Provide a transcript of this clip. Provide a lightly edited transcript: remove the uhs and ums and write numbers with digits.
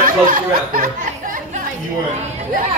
Folks, you're out there. You want to?